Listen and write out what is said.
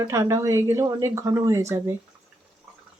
ঠান্ডা হয়ে গেলে অনেক ঘন হয়ে যাবে।